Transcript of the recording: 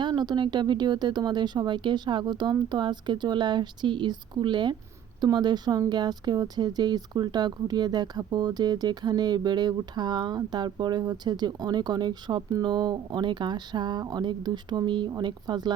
নতুন একটা ভিডিওতে তোমাদের সবাইকে স্বাগতম। তো আজকে চলে আসছি স্কুলে, তোমাদের সঙ্গে আজকে হচ্ছে যে স্কুলটা ঘুরিয়ে দেখাবো, যে যেখানে বেড়ে ওঠা, তারপরে হচ্ছে যে অনেক অনেক স্বপ্ন, অনেক আশা, অনেক দুষ্টুমি, অনেক ফাজলা।